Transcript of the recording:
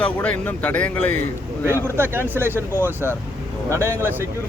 கூட இன்னும் தடயங்களை பெயில் கொடுத்தா கேன்சலேஷன் போவோம் சார். தடயங்களை செக்யூர்.